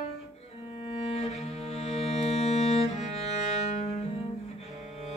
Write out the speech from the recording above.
(no speech)